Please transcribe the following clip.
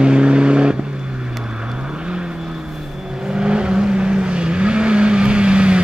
(no speech)